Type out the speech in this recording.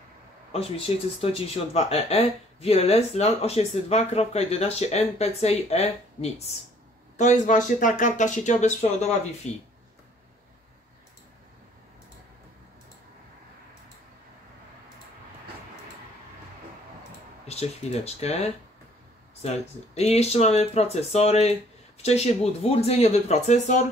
8192EE, Wireless LAN 802.11n PCIe nic. To jest właśnie ta karta sieciowa bezprzewodowa Wi-Fi. Jeszcze chwileczkę. I jeszcze mamy procesory. Wcześniej był dwurdzeniowy procesor.